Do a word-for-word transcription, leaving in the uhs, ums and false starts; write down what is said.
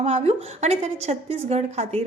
આવ્યું અને તેને છત્તીસગઢ ખાતે.